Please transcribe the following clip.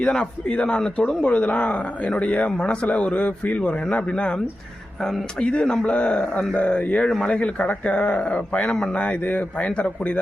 இதை நான் தொடும் பொழுதெல்லாம் என்னுடைய மனசில் ஒரு ஃபீல் வரும். என்ன அப்படின்னா, இது நம்மளை அந்த 7 மலைகள் கடக்க பயணம் பண்ண இது பயன் தரக்கூடியதாக.